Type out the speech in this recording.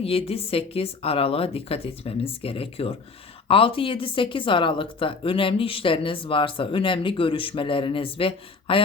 7-8 Aralık'a dikkat etmemiz gerekiyor. 6-7-8 Aralık'ta önemli işleriniz varsa, önemli görüşmeleriniz ve